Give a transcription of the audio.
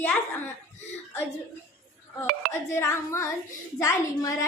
इतिहास अजरामर झाली.